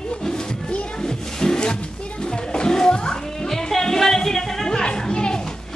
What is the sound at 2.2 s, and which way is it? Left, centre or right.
Music, centre.